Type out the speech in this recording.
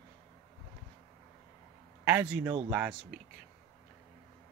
As you know, last week,